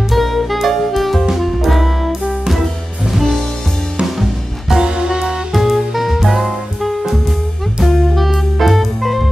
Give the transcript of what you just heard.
(no speech)